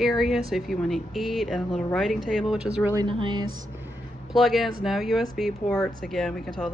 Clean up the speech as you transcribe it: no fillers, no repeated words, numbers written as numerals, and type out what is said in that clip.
Area, so if you want to eat, and a little writing table, which is really nice. Plugins, no USB ports. Again, we can tell.